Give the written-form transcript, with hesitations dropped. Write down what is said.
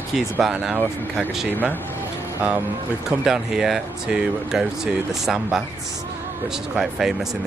Is about an hour from Kagoshima. We've come down here to go to the sand baths, which is quite famous in